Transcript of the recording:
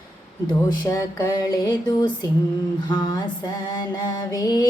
ದೋಷ ಕಳೆದು ಸಿಂಹಾಸನವೇ.